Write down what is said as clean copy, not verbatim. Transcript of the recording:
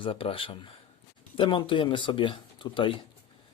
Zapraszam. Demontujemy sobie tutaj.